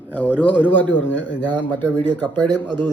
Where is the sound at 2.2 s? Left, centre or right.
Centre.